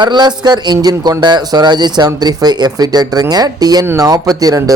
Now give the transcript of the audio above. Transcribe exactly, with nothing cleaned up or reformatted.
Kirloskar engine கொண்ட Swaraj seven three five FE டிராக்டருங்க. TN நாற்பத்தி ரெண்டு.